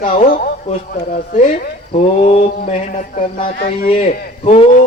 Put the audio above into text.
हो, उस तरह से खूब मेहनत करना चाहिए, खूब।